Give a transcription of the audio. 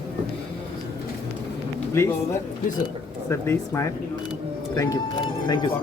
Please. Please sir. Sir, please smile. Thank you. Thank you, sir.